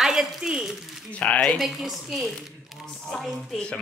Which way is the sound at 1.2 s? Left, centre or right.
Centre.